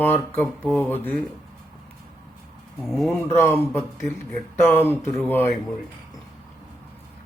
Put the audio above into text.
பார்க்கப் போவது மூன்றாம் பத்தில் எட்டாம் திருவாய்மொழி.